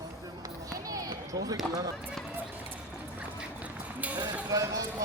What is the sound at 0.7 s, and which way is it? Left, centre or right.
Run, right.